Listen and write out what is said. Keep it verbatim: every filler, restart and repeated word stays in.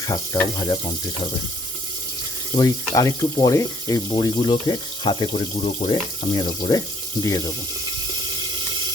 শাকটাও ভাজা কমপ্লিট হবে। এবার আরেকটু পরে এই বড়িগুলোকে হাতে করে গুঁড়ো করে আমি এর ওপরে দিয়ে দেবো।